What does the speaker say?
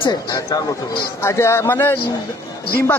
হ্যাঁ, 4 বছর। আচ্ছা, মানে ডিম।